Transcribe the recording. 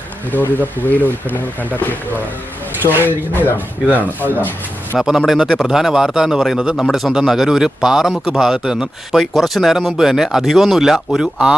നിരോധിത പുകയില ഉൽപ്പന്നങ്ങൾ കണ്ടെത്തിയിട്ടുള്ളതാണ്. സ്റ്റോർ ചെയ്തിരിക്കുന്ന ഇതാണ്. അപ്പോൾ നമ്മുടെ ഇന്നത്തെ പ്രധാന വാർത്ത എന്ന് പറയുന്നത് നമ്മുടെ സ്വന്തം നഗരൂര് പാറമുക്ക് ഭാഗത്ത് നിന്നും ഇപ്പോൾ കുറച്ച് നേരം മുമ്പ് തന്നെ അധികമൊന്നുമില്ല, ഒരു